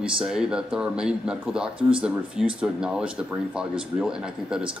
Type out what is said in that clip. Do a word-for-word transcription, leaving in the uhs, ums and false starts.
Say that there are many medical doctors that refuse to acknowledge that brain fog is real, and I think that is